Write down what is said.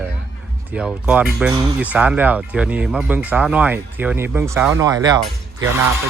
เที่ยวก่อนเบิงอีสานแล้ว เที่ยวนี้มาเบิงสาวน้อย เที่ยวนี้เบิงสาวน้อยแล้ว เที่ยวหน้าไป